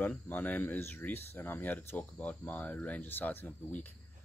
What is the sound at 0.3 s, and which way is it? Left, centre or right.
Speech, left.